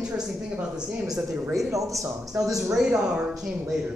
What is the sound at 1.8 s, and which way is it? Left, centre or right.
Speech, right.